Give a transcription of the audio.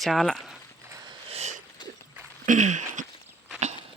చాలా.